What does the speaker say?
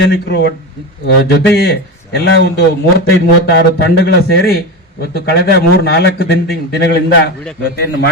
ಸಾರ್ವಜನಿಕರು ಜೊತೆಗೆ ಎಲ್ಲ ಒಂದು 35-36 ತಂಡಗಳ ಸೇರಿ ಇವತ್ತು ಕಳೆದ 3-4 ದಿನಗಳಿಂದ ಇವತ್ತೇನು.